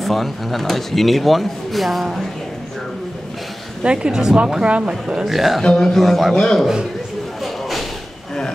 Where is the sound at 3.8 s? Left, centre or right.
Right.